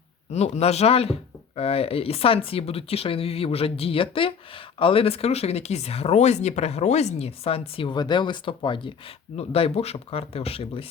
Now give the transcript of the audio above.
Ну, на жаль, і санкції будуть ті, що він ввів, вже діяти, але не скажу, що він якісь грозні, пригрозні санкції введе в листопаді. Ну, дай Бог, щоб карти ошиблись.